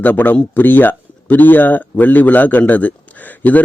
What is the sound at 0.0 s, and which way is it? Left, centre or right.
A man's voice, left.